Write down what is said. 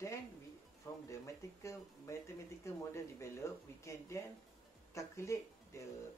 Then from the mathematical model developed, we can then calculate the